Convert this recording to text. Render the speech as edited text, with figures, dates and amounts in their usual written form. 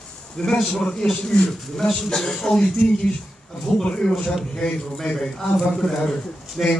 De mensen van het eerste uur, de mensen die ons al die tientjes en honderden euro's hebben gegeven waarmee wij een aanvang kunnen hebben nemen.